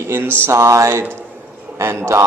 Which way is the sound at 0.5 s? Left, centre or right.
Right.